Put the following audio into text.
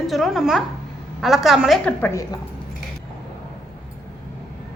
நம்ம அளக்காமலே கட் பண்ணிடலாம்.